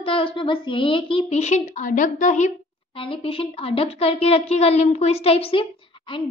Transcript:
होता है उसमें बस यही है कि patient adduct the hip, पहले पेशेंट अडक्ट करके रखेगा लिम्ब को इस टाइप से, एंड।